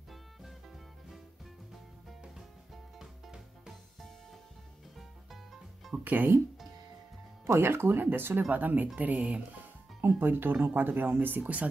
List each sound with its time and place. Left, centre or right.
3.0 s music: centre
4.9 s music: centre
6.0 s speech: right
7.5 s speech: right
8.5 s speech: right
10.0 s speech: right